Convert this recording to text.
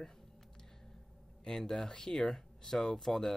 And here, so for the